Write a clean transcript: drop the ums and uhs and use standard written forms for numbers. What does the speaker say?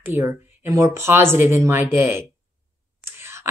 Happier and more positive in my day.